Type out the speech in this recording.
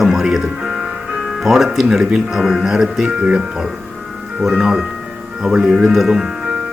மாறியது. பாடத்தின் நடுவில் அவள் நேரத்தை இழப்பாள். ஒரு நாள் அவள் எழுந்ததும்.